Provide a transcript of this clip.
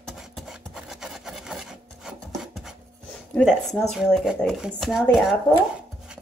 Ooh, that smells really good though. You can smell the apple.